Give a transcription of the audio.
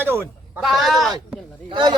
দেখুন। এই যে ভাই। এই যে।